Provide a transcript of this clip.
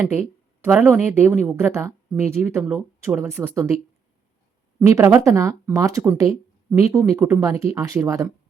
అంటే త్వరలోనే దేవుని ఉగ్రత మీ జీవితంలో చూడవలసి వస్తుంది. మీ ప్రవర్తన మార్చుకుంటే మీకు మీ కుటుంబానికి ఆశీర్వాదం.